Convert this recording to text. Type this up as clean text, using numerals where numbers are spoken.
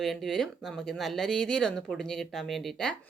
വേണ്ടി വരും നമുക്ക് നല്ല രീതിയിലൊന്ന് പൊടിഞ്ഞ് കിട്ടാൻ വേണ്ടിയിട്ട്.